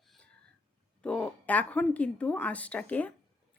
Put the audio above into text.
তো এখন কিন্তু আঁচটাকে